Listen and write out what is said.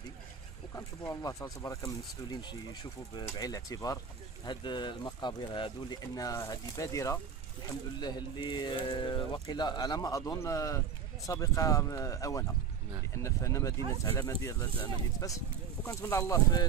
وكنطلبوا الله تبارك من المسؤولين يشوفوا بعين الاعتبار هاد المقابر هادو، لأن هذه بادره الحمد لله اللي وقيل على ما أظن سابقه اوانها، لأن فأنا مدينة على مدينة فاس، وكنتمنى على الله في.